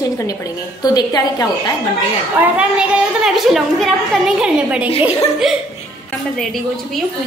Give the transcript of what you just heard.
Change करने पड़ेंगे। तो देखते हैं आगे क्या होता है, बन रहे हैं। और अगर नहीं करेंगे तो मैं भी चिल्लाऊंगी, फिर आपको करने ही करने पड़ेंगे। मैं रेडी हो चुकी हूँ।